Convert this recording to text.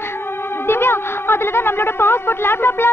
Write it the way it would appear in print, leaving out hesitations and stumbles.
திவ்யா, அதுலதான் நம்மளோட பாஸ்போர்ட், லேப்டாப்லாம்.